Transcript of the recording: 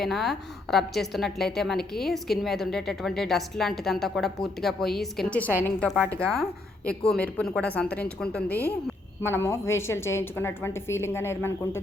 Rub చేస్తున్నట్లయితే మనకి skin మీద ఉండేటటువంటి డస్ట్ లాంటిదంతా కూడా పూర్తిగా పోయి స్కిన్ షైనింగ్తో పాటుగా ఎక్కువ మెరుపును కూడా సంతరించుకుంటుంది. మనము ఫేషియల్ చేయించుకున్నటువంటి ఫీలింగ్ అనేది మనకు ఉంటుంది.